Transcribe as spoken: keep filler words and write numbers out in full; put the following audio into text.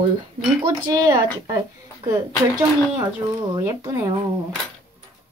눈꽃이 아주, 아니, 그 결정이 아주 예쁘네요.